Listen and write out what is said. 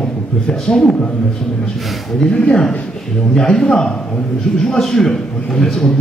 On peut faire sans vous quand même, l'Assemblée nationale. Croyez-le bien, et on y arrivera, je vous rassure. On